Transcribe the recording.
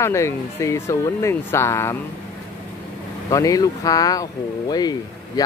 914013 ตอนนี้ลูกค้าโอ้โห